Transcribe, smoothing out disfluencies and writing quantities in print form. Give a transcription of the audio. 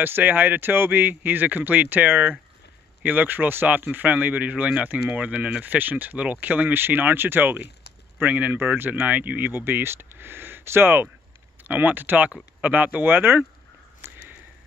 Say hi to Toby. He's a complete terror. He looks real soft and friendly, but he's really nothing more than an efficient little killing machine, aren't you, Toby? Bringing in birds at night, you evil beast. So, I want to talk about the weather.